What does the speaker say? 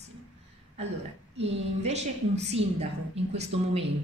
Allora, invece un sindaco in questo momento.